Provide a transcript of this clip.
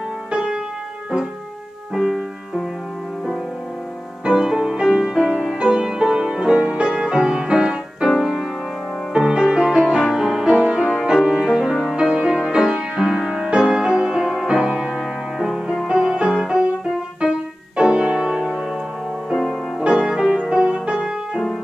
(no speech)